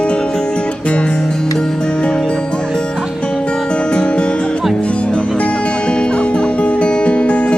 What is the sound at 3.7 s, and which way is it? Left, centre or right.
Music, left.